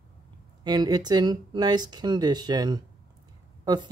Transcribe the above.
And it's in nice condition. A